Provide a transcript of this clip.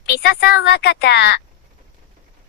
ピサさんわかた。